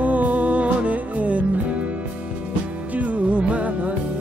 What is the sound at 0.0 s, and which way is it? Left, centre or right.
Music, right.